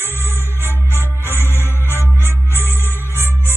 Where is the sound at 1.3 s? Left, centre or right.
Left.